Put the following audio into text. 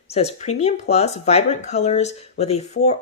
It says Premium Plus, vibrant colors with a 4